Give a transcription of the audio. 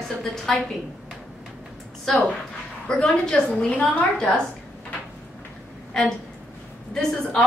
Of the typing. So we're going to just lean on our desk, and this is